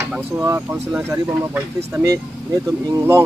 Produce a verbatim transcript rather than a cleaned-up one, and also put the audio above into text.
Bangso council lang cari bom boy tami ne tum inglong.